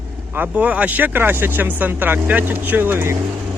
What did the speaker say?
Або, а ще краще, ніж Сантрак, 5 чоловік.